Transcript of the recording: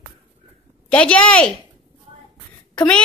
JJ! Come here!